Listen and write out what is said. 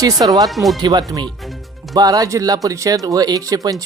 सर्वात मोठी बातमी. 12 जिल्हा परिषद व 125.